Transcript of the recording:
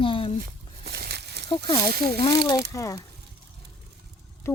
งาม เขาขายถูกมากเลยค่ะ